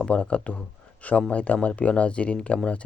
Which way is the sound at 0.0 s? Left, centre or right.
Left.